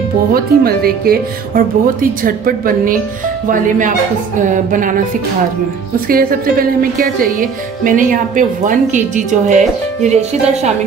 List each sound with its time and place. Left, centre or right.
0.3 s speech: right
6.0 s speech: right